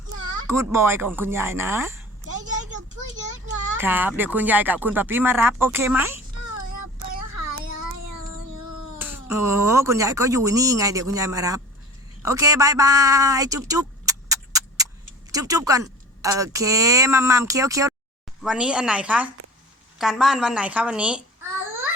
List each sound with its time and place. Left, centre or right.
0.4 s speech: centre
2.4 s a sound: right
3.8 s speech: centre
9.0 s speech: centre
13.7 s vehicle: centre
15.3 s a woman's voice: centre